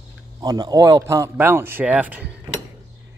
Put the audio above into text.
On the oil pump balance shaft.